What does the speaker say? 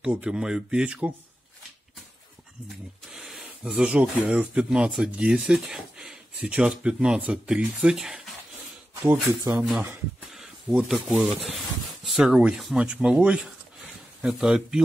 Топим мою печку. Зажег я ее в 15:10. Сейчас 15:30. Топится она вот такой вот сырой мочмалой. Это опил.